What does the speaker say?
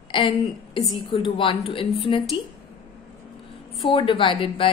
N is equal to 1 to infinity, 4 divided by